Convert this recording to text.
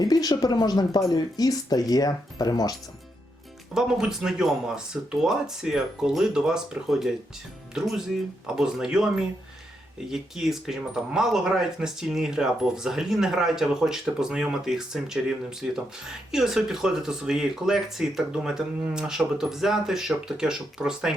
Найбільше переможних балів і стає переможцем. Вам, мабуть, знайома ситуація, коли до вас приходять друзі або знайомі, які, скажімо, там мало грають в настільні ігри або взагалі не грають, а ви хочете познайомити їх з цим чарівним світом. І ось ви підходите до своєї колекції, так думаєте, що би то взяти, щоб таке, щоб простеньке.